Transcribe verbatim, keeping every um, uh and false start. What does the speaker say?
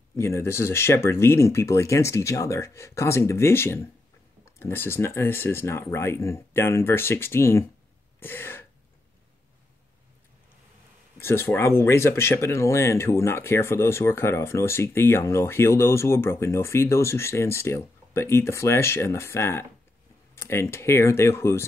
You know, this is a shepherd leading people against each other, causing division. And this is not, this is not right. And down in verse sixteen, it says, "For I will raise up a shepherd in the land who will not care for those who are cut off, nor seek the young, nor heal those who are broken, nor feed those who stand still, but eat the flesh and the fat, and tear their hooves.